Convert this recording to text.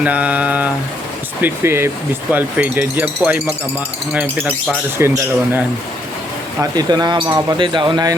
Na split PF, visual faded. Yan po ay mag-ama. Ngayon pinagpares ko yung dalawa na yan. At ito na nga mga kapatid, unahin.